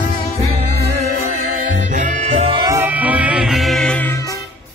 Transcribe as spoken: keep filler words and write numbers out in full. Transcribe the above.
Fui.